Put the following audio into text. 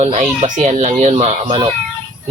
Ay basihan lang yun mga kamanok.